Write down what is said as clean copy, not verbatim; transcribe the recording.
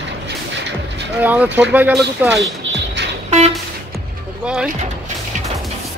আমাদের ছোট ভাই গেল কোথায়? ছোট ভাই।